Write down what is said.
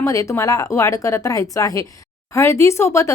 मध्ये तुम्हाला वाढ करत राहायचं आहे. हळदीसोबत.